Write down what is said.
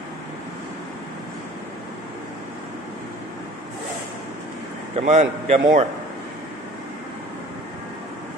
Come on, got more.